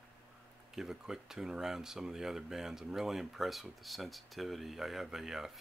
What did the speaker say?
Give a quick tune around some of the other bands. I'm really impressed with the sensitivity. I have a